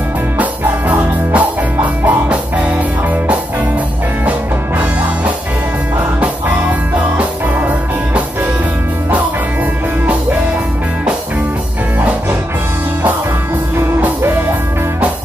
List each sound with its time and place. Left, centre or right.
0.4 s music: centre
7.2 s music: centre